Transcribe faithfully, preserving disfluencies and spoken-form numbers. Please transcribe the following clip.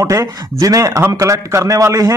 है जिन्हें हम कलेक्ट करने वाले हैं।